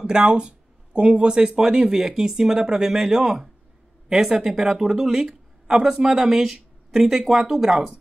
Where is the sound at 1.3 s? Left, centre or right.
Centre.